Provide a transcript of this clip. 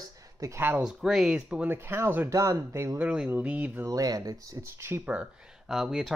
The cattle's graze, but when the cows are done, they literally leave the land. It's cheaper. We had talked